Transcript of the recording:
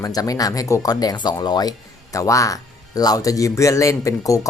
มันจะไม่นำให้โกก็อตแดง 200 แต่ว่าเราจะยืมเพื่อนเล่นเป็นโก